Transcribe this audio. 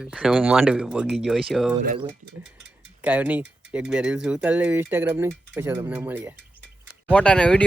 હું માંડવી પગી ગયો છું. કાંઈ નહીં, એક બે રીલ્સ ઉતારી લેવી ઇન્સ્ટાગ્રામની, પછી તમને મળીએ. ફોટાના વિડીયો.